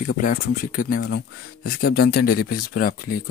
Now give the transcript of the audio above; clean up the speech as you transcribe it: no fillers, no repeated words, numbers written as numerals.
का platform share करने वाला हूँ। जैसे कि आप जानते हैं, डेली बेसिस पर आपके लिए।